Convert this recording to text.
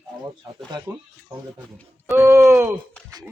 আমার সাথে থাকুন, সঙ্গে থাকুন। ও।